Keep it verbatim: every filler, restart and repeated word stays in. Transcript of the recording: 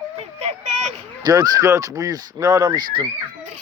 Tık tık tık. Geç geç buyur. Ne aramıştın?